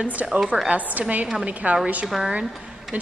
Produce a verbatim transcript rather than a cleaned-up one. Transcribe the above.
To overestimate how many calories you burn. Then